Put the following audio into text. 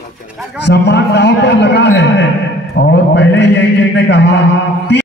सम्मान दाव पर लगा है और पहले ही अंकित ने कहा।